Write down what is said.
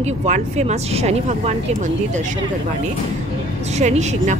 World famous Shani भगवान के मंदिर दर्शन करवाने शनि शिंगणापुर।